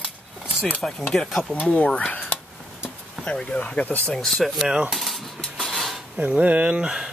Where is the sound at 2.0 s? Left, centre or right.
Left.